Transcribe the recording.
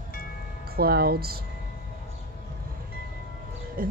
Clouds. And